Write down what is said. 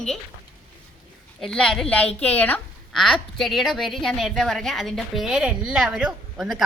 എല്ലാവരും ലൈക്ക് ചെയ്യണം. ആ ചെടിയുടെ പേര് ഞാൻ നേരത്തെ പറഞ്ഞ അതിന്റെ പേരെല്ലാവരും ഒന്ന്.